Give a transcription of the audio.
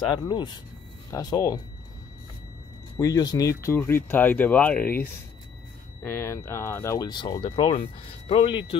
Are loose. That's all. We just need to retie the batteries, and that will solve the problem. Probably to